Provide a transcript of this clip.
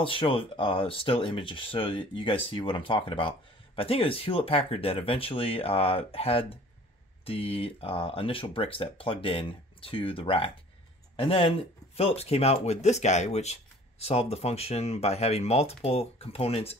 I'll show a still image so you guys see what I'm talking about. But I think it was Hewlett Packard that eventually had the initial bricks that plugged in to the rack. And then Philips came out with this guy, which solved the function by having multiple components.